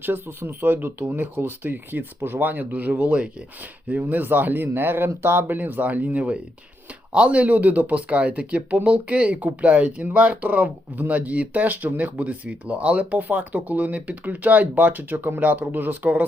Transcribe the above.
Чисту синусоїду, то у них холостий хід споживання дуже великий. І вони взагалі не рентабельні, взагалі не вийдуть. Але люди допускають такі помилки і купляють інвертора в надії те, що в них буде світло. Але по факту, коли вони підключають, бачать, що акумулятор дуже скоро.